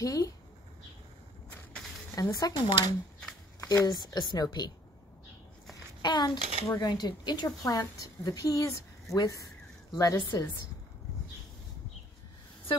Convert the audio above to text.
Pea, and the second one is a snow pea. And we're going to interplant the peas with lettuces. So